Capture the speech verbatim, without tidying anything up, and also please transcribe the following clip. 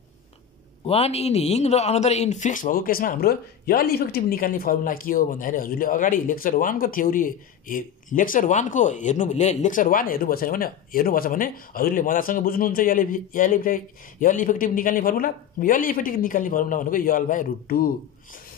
One end hinge र another end fix भएको केसमा हाम्रो यल इफेक्टिभ निकाल्ने फर्मुला के हो भन्दाखेरि हजुरले अगाडि लेक्चर वानको थ्योरी लेक्चर वानको हेर्नु लेक्चर वान हेर्नुभएको छैन भने हेर्नुभएको छ भने हजुरले मजासँग बुझ्नुहुन्छ यल यल effect यल इफेक्टिभ निकाल्ने formula. यल इफेक्टिभ निकाल्ने फर्मुला भनेको यल by root two.